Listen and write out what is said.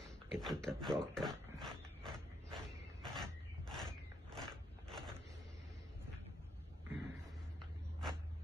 Che è tutta brocca.